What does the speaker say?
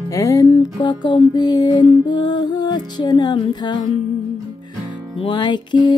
Em qua công viên bước chân âm thầm, ngoài kia.